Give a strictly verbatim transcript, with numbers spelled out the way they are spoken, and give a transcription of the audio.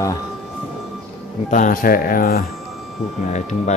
Chúng ta sẽ khu vực này trưng bày.